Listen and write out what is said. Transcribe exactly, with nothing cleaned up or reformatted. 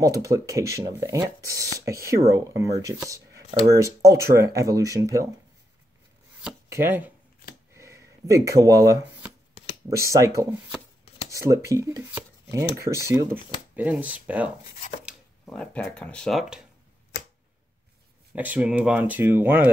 Multiplication of the Ants. A Hero Emerges. A rare's Ultra Evolution Pill. Okay. Big Koala. Recycle. Slippede. And Curse Seal the Forbidden Spell. Well, that pack kind of sucked. Next, we move on to one of the